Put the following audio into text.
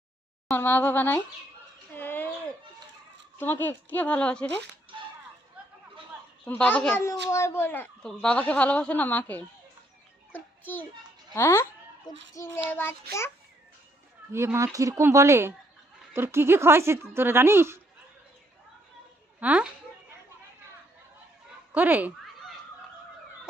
তোমার মা বাবা নাই? তোমাকে কে ভালোবাসে রে? তুমি বাবাকে? আমি বলবো না। তুমি বাবাকে ভালোবাসো না মাকে? কুচিন। হ্যাঁ? কুচিনের বাচ্চা। এ মা কিরকম বলে! তোর কি কি খাওয়াইছে তোরা জানিস? হ্যাঁ করে।